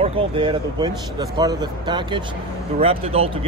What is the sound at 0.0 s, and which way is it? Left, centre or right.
Speech, centre.